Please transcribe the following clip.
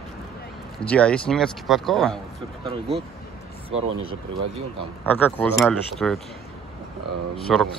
Где? А есть немецкие подковы? Да, вот 42-й год, с Воронежа привозил там. А как вы узнали, что это 42-й?